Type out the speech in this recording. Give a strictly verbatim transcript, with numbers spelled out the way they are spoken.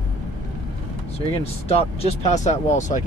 So you're gonna stop just past that wall so I can.